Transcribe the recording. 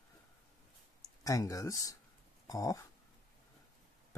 Angles of